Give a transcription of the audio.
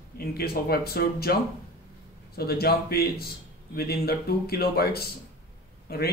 In case of absolute jump, so the jump is within the 2 kilobytes range.